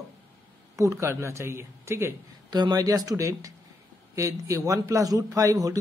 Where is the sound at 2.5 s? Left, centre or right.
Right.